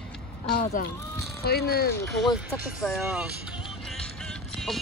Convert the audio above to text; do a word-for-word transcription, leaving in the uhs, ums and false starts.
아, 맞아. 저희는 공원 도착했어요.